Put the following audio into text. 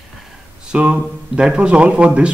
So that was all for this